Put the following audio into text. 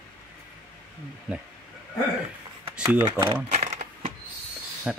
Này. Xưa có.